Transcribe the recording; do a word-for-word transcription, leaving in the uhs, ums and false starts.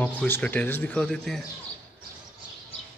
आपको इसका टेरेस दिखा देते हैं।